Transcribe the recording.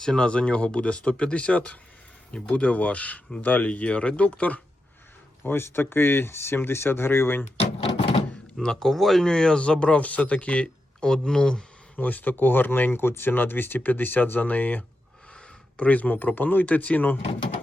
Ціна за нього буде 150 і буде ваш. Далі є редуктор. Ось такий 70 гривень. Наковальню я забрав все-таки одну ось таку гарненьку, ціна 250 за неї. Призму пропонуйте ціну.